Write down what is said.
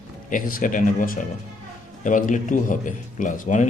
X স্কোয়ারটা এনে বসাবা, এবার দিলে টু হবে, প্লাস ওয়ানের।